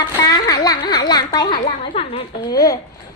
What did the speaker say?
ตาหันหลังหันหลังไปหันหลังไว้ฝั่งนั้น เออ